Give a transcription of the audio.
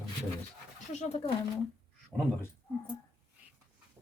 Şuna takıver bunu. Ona mı takacağız? Hı, tak.